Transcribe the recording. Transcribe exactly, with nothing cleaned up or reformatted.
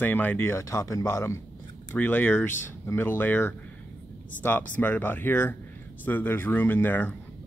Same idea, top and bottom. Three layers, the middle layer stops right about here, so that there's room in there.